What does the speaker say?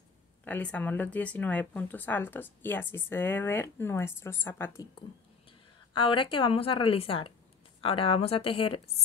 Realizamos los 19 puntos altos y así se debe ver nuestro zapatico. Ahora, ¿qué vamos a realizar? Ahora vamos a tejer.